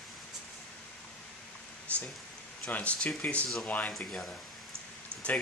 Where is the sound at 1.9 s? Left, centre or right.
Left.